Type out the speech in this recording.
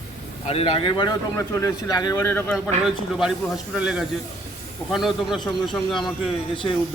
আর এর আগের বারেও তোমরা চলে এসেছিলে, আগের বারে এরকম একবার হয়েছিল, বারুইপুর হসপিটালে গেছে, ওখানেও তোমরা সঙ্গে সঙ্গে আমাকে এসে।